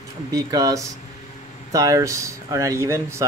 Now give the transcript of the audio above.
because tires are not even. So